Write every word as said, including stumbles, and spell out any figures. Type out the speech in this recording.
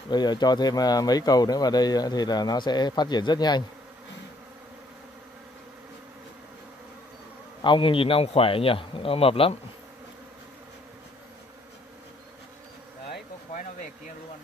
Bây giờ cho thêm mấy cầu nữa vào đây thì là nó sẽ phát triển rất nhanh. Ong nhìn ong khỏe nhỉ, nó mập lắm. Đấy, có khói nó về kia luôn.